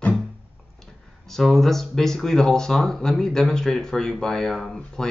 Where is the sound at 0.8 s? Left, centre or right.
Centre.